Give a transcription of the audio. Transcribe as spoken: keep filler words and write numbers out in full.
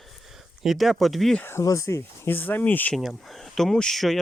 Йде по дві лози із заміщенням, тому що я.